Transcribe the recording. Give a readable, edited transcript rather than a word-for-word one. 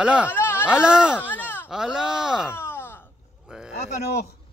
הלאה, הלאה, הלאה. חנוך.